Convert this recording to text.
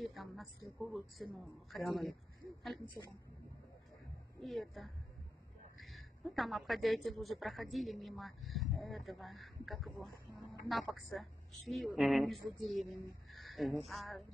Там на стрелковую цену ходили. Алейкум салам. И это, ну там, обходя эти лужи, проходили мимо этого, как его, Напакса, шли между деревьями. А.